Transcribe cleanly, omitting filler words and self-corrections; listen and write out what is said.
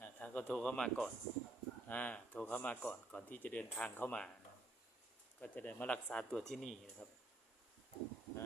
ท่านก็โทรเข้ามาก่อน โทรเข้ามาก่อนก่อนที่จะเดินทางเข้ามานะ ก็จะได้มารักษาตัวที่นี่นะครับ